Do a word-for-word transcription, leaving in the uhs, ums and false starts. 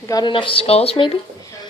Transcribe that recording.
Got enough skulls, maybe?